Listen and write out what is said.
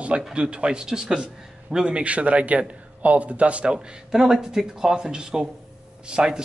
I like to do it twice just because really make sure that I get all of the dust out. Then I like to take the cloth and just go side to